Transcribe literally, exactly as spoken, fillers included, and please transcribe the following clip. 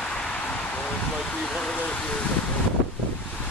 Well, this might be one of those years, I told you.